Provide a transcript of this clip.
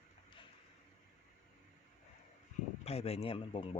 ไพ่ใบนี้มันบ่งบ